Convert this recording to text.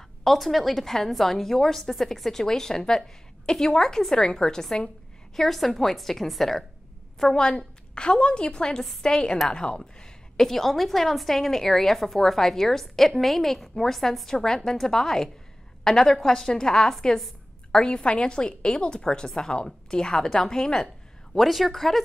Ultimately depends on your specific situation, but if you are considering purchasing, here's some points to consider. For one, how long do you plan to stay in that home? If you only plan on staying in the area for 4 or 5 years, it may make more sense to rent than to buy. Another question to ask is, are you financially able to purchase a home? Do you have a down payment? What is your credit